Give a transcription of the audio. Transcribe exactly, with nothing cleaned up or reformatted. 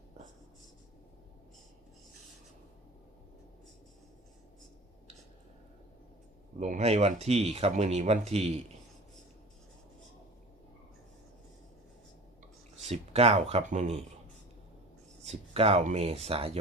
ลงให้วันที่ครับมื้อนี้วันที่ สิบเก้า ครับมื้อนี้ สิบเก้า เมษาย